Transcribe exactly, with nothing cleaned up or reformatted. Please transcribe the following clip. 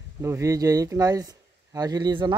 No vídeo aí que nós agiliza na